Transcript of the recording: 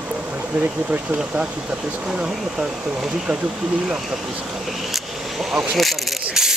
Tak mi řekni, proč to zatáčí, ta tryska je na hovno, to hoří každou chvíli jinam, ta tryska. No a už jsme tady zase.